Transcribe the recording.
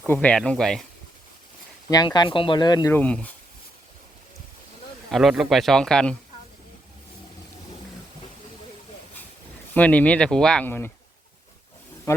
คู่แฝดลงไป ยังคันของบ่เลินอยู่ลุ่ม เอารถลงไปสองคัน มื้อนี้มีแต่ผู้ว่างมื้อนี้ มา